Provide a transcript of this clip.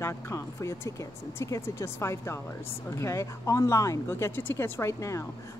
Com for your tickets, and tickets are just $5, okay? Online, go get your tickets right now.